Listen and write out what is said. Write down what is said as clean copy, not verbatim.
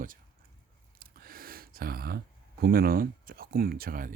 거죠. 자, 보면은 조금 제가.